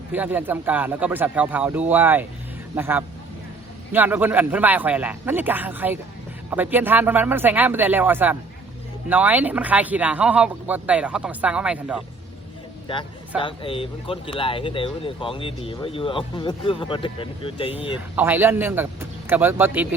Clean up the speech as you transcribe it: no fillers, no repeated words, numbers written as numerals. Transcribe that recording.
เพื่อนเพียนจำกัดแล้วก็บริษัทแพรวพราวด้วยนะครับ ย้อนไปเพิ่นอันเพิ่นมาข่อยแหละนาฬิกาใครเอาไปเปลี่ยนทานเพิ่นมันใส่งานมาแต่แล้วเอาสั่น น้อยเนี่ยมันขายขี้หน้าเฮาบ่ได้ดอกเฮาต้องสั่งเอาใหม่ทันดอก จักไอ้มันคนกินลายขึ้นไหนมันของดีๆมาอยู่เอามันคือบ่เดินอยู่ใจเย็น เอาให้เรื่องนึงกับบ่ติด